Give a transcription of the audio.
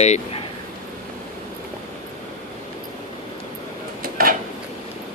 8.